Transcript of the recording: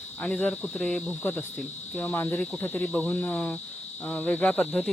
आणि जर कुत्रे भुंकत असतील किंवा मांजरी कुठेतरी बघून वेगळ्या पद्धतीने.